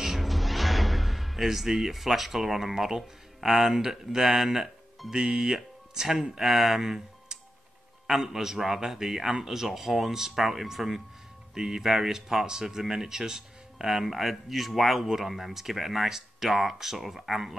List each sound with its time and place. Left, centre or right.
0.0 s speech: centre
5.1 s a man's voice: centre